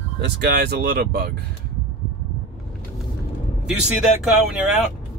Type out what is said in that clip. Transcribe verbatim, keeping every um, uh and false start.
This guy's a little bug. If you see that car when you're out,